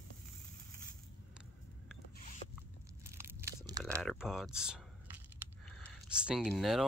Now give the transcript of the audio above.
Some bladder pods. Stinging nettle.